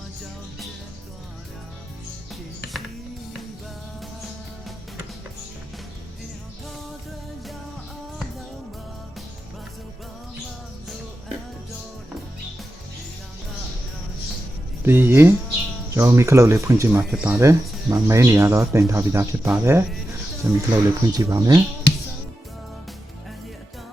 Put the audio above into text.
ပြီးရင်ကျွန်တော်မီးခလုတ်လေးဖွင့်ကြည့်မှာဖြစ်ပါတယ်။ဒီမှာ main နေရာတော့တင်ထားပြီးသားဖြစ်ပါတယ်။ကျွန်တော်မီးခလုတ်လေးဖွင့်ကြည့်ပါမယ်။